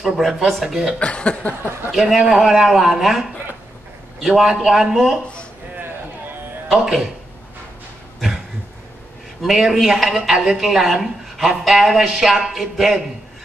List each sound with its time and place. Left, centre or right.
0.0 s speech: centre
0.9 s speech: left
1.9 s a man's voice: centre
6.7 s speech: centre
9.4 s speech: centre